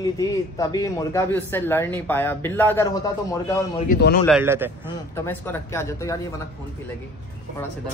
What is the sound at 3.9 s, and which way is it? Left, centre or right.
Speech, left.